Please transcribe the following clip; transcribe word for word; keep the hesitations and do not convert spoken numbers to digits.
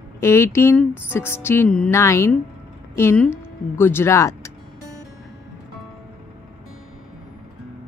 eighteen sixty-nine in Gujarat.